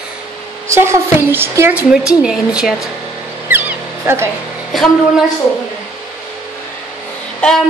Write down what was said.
Zeg gefeliciteerd Martine in de chat. Oké, dan gaan we door naar het volgende.